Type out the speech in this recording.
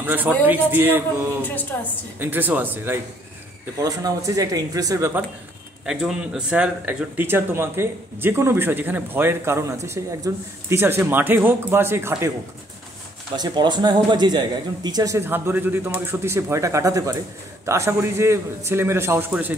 আমরা short tricks দিয়ে ইন্টারেস্টও আসছে, রাইট? যে পড়াশোনা হচ্ছে যে একটা ইন্টারেস্টের ব্যাপার। একজন স্যার, একজন টিচার তোমাকে যে কোনো বিষয় যেখানে ভয়ের কারণ আছে, সে একজন টিচার, সে মাঠে হোক বা সে ঘাটে হোক বা সে পড়াশোনায় হোক বা যে জায়গায়, একজন টিচার সে হাত ধরে যদি তোমাকে সত্যি সে ভয়টা কাটাতে পারে, তা আশা করি যে ছেলেমেয়েরা সাহস করে সে।